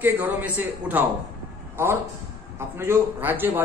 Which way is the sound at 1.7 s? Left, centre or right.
Right.